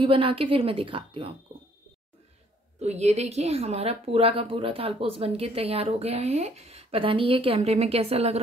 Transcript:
बना के फिर मैं दिखाती हूँ आपको। तो ये देखिए हमारा पूरा का पूरा थालपोस बनके तैयार हो गया है। पता नहीं ये कैमरे में कैसा लग रहा।